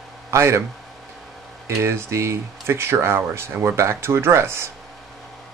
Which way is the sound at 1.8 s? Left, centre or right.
Right.